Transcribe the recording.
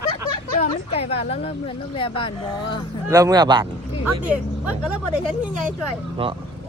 แต่ว่ามันไกลบ้านแล้วเริ่มเหมือนเริ่มแวะบ้านบ่ แล้วเมื่อบ้าน เอาดิมันก็เลยบ่ได้เห็นเฮียใหญ่จ้อย เนาะ